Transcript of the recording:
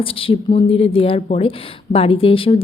শিব মন্দিরে দেওয়ার পরে বাড়িতে এসেও।